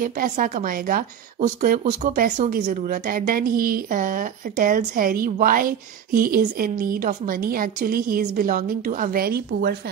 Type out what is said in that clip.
पैसा कमाएगा, उसको पैसों की ज़रूरत है। Then he tells Harry why he is in need of money. Actually, he is belonging to a very poor.